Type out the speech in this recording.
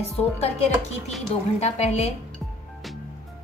सोक करके रखी थी 2 घंटा पहले।